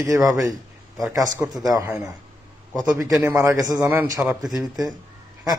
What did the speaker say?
এভাবেই তার কাজ করতে দেওয়া হয় না। কত বিজ্ঞানী মারা গেছে জানেন সারা পৃথিবীতে?